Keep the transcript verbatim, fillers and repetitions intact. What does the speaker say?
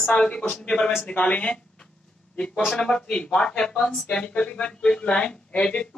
साल के question paper में से निकाले हैं। एक question number three, what happens chemically when quick lime added to।